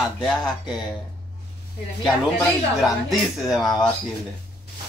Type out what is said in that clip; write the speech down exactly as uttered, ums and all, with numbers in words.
De esas que, que alumbran grandísimas, va, Tilde.